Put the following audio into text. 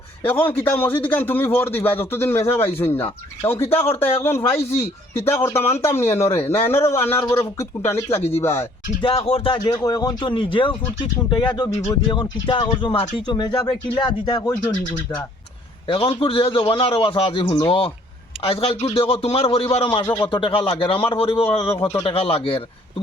এখন কিতা মসজিদ কান তুমি ভর দিবা যতদিন মেসা পাইছই না। এখন কিতা করতা, এখন পাইছি কিতা করতাম আনতাম নি এনরে না এনরে আনার পরে ফুকিত কুটানিত লাগি দিবা। কিতা করতা দেখো, এখন তো নিজেও ফুটকি কুন্টাইয়া তো বিপদী, এখন কিতা করছো মাতিছো মেজাবরে কিলা দিতা কইছো নি কোনটা। এখন কুর যে জবানা রে বাসা আজি শুনো, আজকাল কুর দেখো তোমার পরিবারের মাসে কত টাকা লাগে, আমার পরিবারের কত টাকা লাগে।